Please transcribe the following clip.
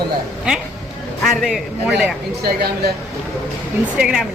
ആരുടെ മോളുടെയാ? ഇൻസ്റ്റാഗ്രാമിലെ. ഇൻസ്റ്റാഗ്രാമിൽ.